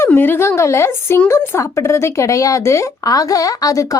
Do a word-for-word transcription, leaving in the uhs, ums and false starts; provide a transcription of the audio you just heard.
மிருகங்களை சிங்கம் சாப்பிடுறது கிடையாது. ஆக அது.